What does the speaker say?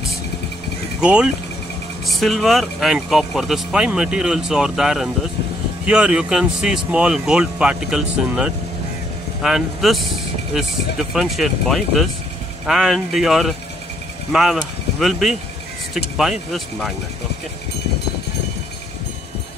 Gold, silver and copper. The five materials are there in this. Here you can see small gold particles in it, and this is differentiated by this, and your will be stick by this magnet. Okay.